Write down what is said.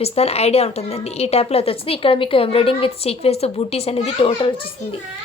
Idea ఉంటుందండి. ఈ టైప్లో అయితే వచ్చింది. ఇక్కడ మీకు embroidering with sequence బూటీస్ అనేది టోటల్ వచ్చేస్తుంది.